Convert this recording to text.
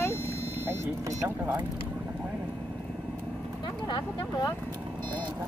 Cái gì thì chống trở lại. Tắt máy đi. Chống cái đã, sao chống được.